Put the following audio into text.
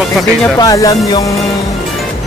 Hindi niya pa alam yung